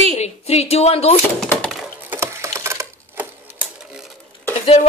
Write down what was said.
3, 2, 1, go shoot. If there